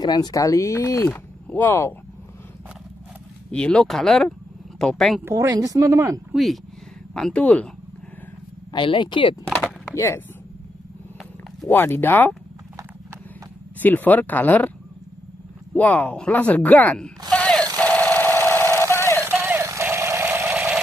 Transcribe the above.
Keren sekali. Wow. Yellow color topeng Power Rangers teman-teman. Wih, mantul. I like it. Yes. Wadidaw. Silver color. Wow, laser gun.